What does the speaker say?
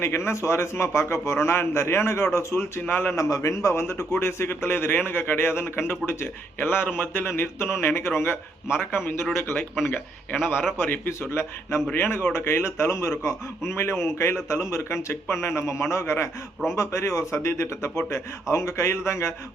இன்னைக்கு என்ன சுவாரஸ்யமாக பார்க்க போகிறோன்னா, இந்த ரேணுகாவோட சூழ்ச்சினால நம்ம வெண்பா வந்துட்டு கூடிய சீக்கிரத்தில் இது ரேணுகா கிடையாதுன்னு கண்டுபிடிச்சி எல்லாரும் மத்தியில் நிறுத்தணும்னு நினைக்கிறவங்க மறக்காம இந்த வீடியோக்கு லைக் பண்ணுங்க. ஏன்னா வரப்போகிற எபிசோடில் நம்ம ரேணுகாவோட கையில் தழும்பு இருக்கும். உண்மையிலேயே உன் கையில் தழும்பு இருக்கான்னு செக் பண்ண நம்ம மனோகரன் ரொம்ப பெரிய ஒரு சதி திட்டத்தை போட்டு அவங்க கையில் தாங்க.